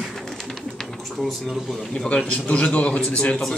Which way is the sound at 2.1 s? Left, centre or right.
Left.